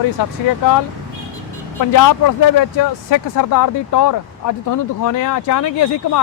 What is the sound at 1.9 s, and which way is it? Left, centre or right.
Speech, left.